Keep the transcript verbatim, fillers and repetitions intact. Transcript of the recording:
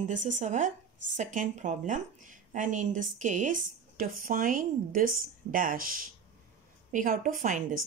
This is our second problem, and in this case, to find this dash, we have to find this.